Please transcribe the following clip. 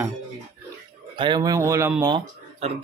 Ayaw mo yung ulam mo?